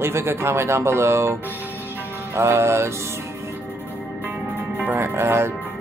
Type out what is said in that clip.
Leave a good comment down below.